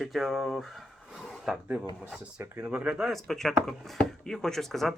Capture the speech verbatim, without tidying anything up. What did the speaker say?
Так, дивимося, як він виглядає спочатку. І хочу сказати,